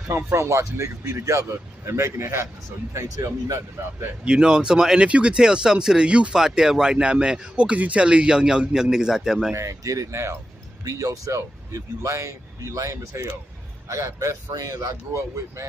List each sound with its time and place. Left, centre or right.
0.1 s a man's voice: right
4.2 s speech: centre
9.5 s a man's voice: right
10.8 s a man's voice: right